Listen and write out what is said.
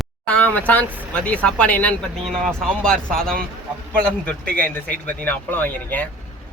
மச்சான்ஸ், மதிய சாப்பாடு என்னன்னு பார்த்தீங்கன்னா சாம்பார் சாதம், அப்பளம் தொட்டுக்க. இந்த சைடு பார்த்தீங்கன்னா அப்பளம் வாங்கியிருக்கேன்.